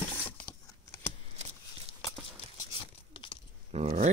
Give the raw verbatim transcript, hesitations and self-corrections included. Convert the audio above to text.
All right.